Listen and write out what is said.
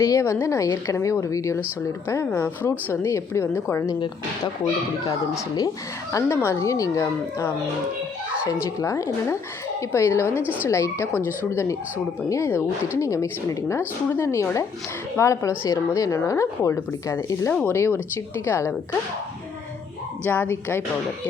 இதையே வந்து நான் ஏற்கனவே ஒரு வீடியோவில் சொல்லியிருப்பேன், ஃப்ரூட்ஸ் வந்து எப்படி வந்து குழந்தைங்களுக்கு கொடுத்தா கோல்டு பிடிக்காதுன்னு சொல்லி. அந்த மாதிரியும் நீங்கள் செஞ்சுக்கலாம். என்னென்னா இப்போ இதில் வந்து ஜஸ்ட் லைட்டாக கொஞ்சம் சுடுதண்ணி சூடு பண்ணி அதை ஊற்றிட்டு நீங்கள் மிக்ஸ் பண்ணிட்டிங்கன்னா சுடுதண்ணியோட வாழைப்பழம் சேரும்போது என்னென்னா கோல்டு பிடிக்காது. இதில் ஒரே ஒரு சிட்டிகை அளவுக்கு ஜாதிக்காய் பவுடர்.